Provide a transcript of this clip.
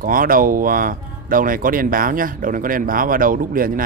Có đầu này có đèn báo nhá, đầu này có đèn báo và đầu đúc liền như này.